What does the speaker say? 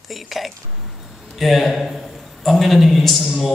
the UK. Yeah, I'm going to need some more.